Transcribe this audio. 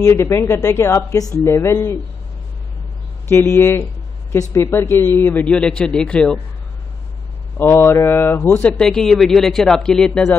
ये डिपेंड करता है कि आप किस लेवल के लिए, किस पेपर के लिए ये वीडियो लेक्चर देख रहे हो, और हो सकता है कि ये वीडियो लेक्चर आपके लिए इतना ज़्यादा।